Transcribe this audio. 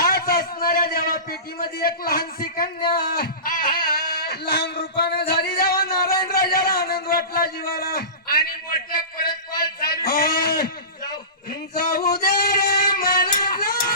आज असणाऱ्या देवा पेटीमध्ये एक लहानशी कन्या लहान रूपाने झाली. देवा नारायण राजाला आनंद वाटला जीवाला. आणि मोठ्या परत कॉल चालू. आय, जाऊ. जाऊ दे रे मला.